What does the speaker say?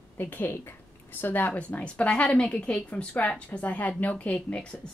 the cake. So that was nice. But I had to make a cake from scratch because I had no cake mixes.